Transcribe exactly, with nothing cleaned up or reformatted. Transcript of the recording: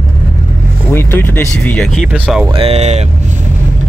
O intuito desse vídeo aqui, pessoal, é